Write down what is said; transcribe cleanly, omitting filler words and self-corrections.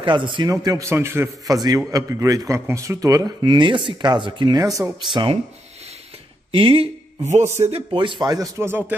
Casa assim não tem opção de fazer o upgrade com a construtora, nesse caso aqui, nessa opção, e você depois faz as suas alterações.